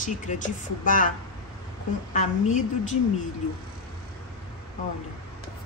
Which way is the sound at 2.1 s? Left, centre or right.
Left.